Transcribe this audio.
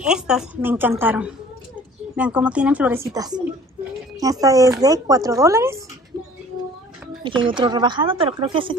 Estas me encantaron. Vean cómo tienen florecitas. Esta es de $4. Aquí hay otro rebajado, pero creo que ese